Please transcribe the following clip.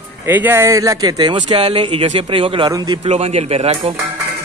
Ella es la que tenemos que darle, y yo siempre digo que le voy a dar un diploma en el berraco.